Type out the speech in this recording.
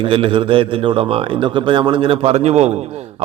കരിങ്കല്ല് ഹൃദയത്തിന്റെ ഉടമ എന്നൊക്കെ ഇപ്പം നമ്മളിങ്ങനെ പറഞ്ഞു പോകും.